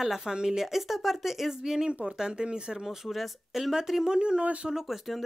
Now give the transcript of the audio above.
A la familia. Esta parte es bien importante, mis hermosuras. El matrimonio no es solo cuestión de